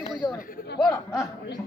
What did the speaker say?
போடா.